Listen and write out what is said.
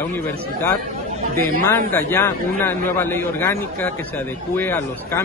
La universidad demanda ya una nueva ley orgánica que se adecúe a los cambios.